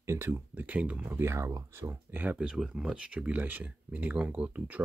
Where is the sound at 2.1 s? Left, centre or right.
Centre.